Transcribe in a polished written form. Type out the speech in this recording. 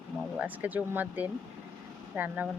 ঘুমাবো। আজকে জুম্মার দিন, রান্না বান্না।